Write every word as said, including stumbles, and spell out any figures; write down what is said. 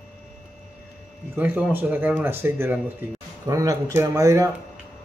Y con esto vamos a sacar un aceite de langostino. Con una cuchara de madera.